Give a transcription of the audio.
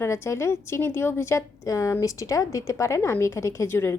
আপনারা চাইলে চিনি দিয়েও ভিজা মিষ্টিটা দিতে পারেন। আমি এখানে খেজুরের